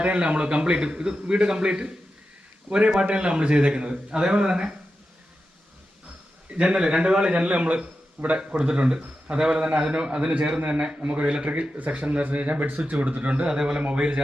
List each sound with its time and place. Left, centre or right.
0.0 s a man's voice: right
3.1 s a man's voice: right
6.5 s a man's voice: right
11.1 s a man's voice: right
12.8 s speech: right
13.5 s a man's voice: centre